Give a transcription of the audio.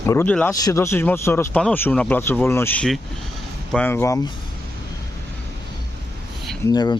Rudy Las się dosyć mocno rozpanoszył na Placu Wolności. Powiem wam. Nie wiem,